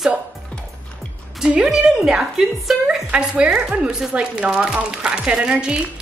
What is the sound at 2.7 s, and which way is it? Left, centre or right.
Speech, centre.